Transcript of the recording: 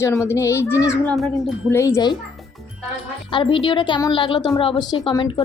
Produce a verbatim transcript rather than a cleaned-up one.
জন্মদিনে এই জিনিসগুলো আমরা কিন্তু ভুলেই যাই। আর ভিডিওটা কেমন লাগলো তোমরা অবশ্যই কমেন্ট করে।